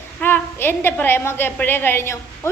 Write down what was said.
ആ, എന്റെ പ്രേമമൊക്കെ എപ്പോഴേ കഴിഞ്ഞു.